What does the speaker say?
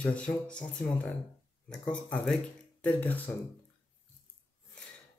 Situation sentimentale, d'accord, avec telle personne.